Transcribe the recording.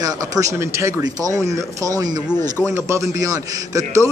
A person of integrity, following the rules, going above and beyond, that those